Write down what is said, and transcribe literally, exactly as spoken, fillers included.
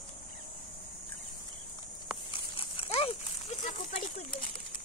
આખું પડી કૂદ.